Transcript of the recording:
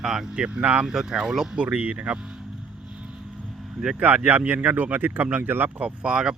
อ่างเก็บน้ำแถวแถวลพบุรีนะครับ บรรยากาศยามเย็นครับดวงอาทิตย์กำลังจะลับขอบฟ้าครับ